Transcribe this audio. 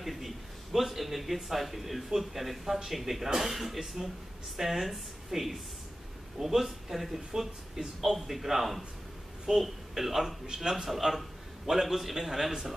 دي جزء من ال gait cycle ال foot كانت touching the ground اسمه stance phase، وجزء كانت ال foot is off the ground، فوق الأرض، مش لامسه الأرض ولا جزء منها لامس.